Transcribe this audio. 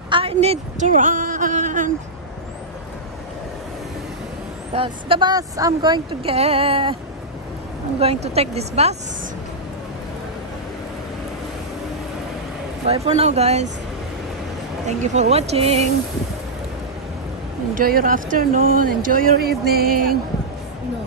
I need to run. That's the bus I'm going to get. I'm going to take this bus. Bye for now, guys. Thank you for watching. Enjoy your afternoon. Enjoy your evening.